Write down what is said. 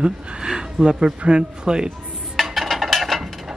Leopard print plates.